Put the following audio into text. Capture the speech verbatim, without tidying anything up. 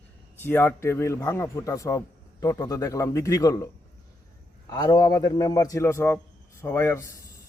Chair table ভাঙা ফুটা সব টোটোতে দেখলাম বিক্রি করলো। আরও আমাদের মেম্বার ছিল সব, সবাই আর।